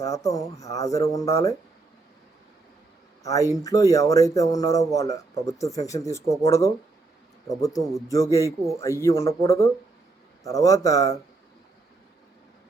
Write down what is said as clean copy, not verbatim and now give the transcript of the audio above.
శాతం హాజరు ఉండాలి. ఆ ఇంట్లో ఎవరైతే ఉన్నారో వాళ్ళు ప్రభుత్వ పెన్షన్ తీసుకోకూడదు, ప్రభుత్వం ఉద్యోగి అయ్యి ఉండకూడదు. తర్వాత.